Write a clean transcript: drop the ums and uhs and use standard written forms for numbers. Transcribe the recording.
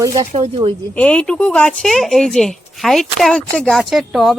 ওই গাছটা ওই যে এইটুকু গাছে, এই যে হাইটটা হচ্ছে গাছের টব।